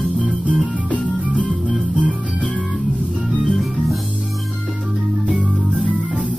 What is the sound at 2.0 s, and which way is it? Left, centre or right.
Music, right.